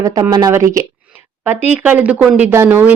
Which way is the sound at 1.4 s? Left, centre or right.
Right.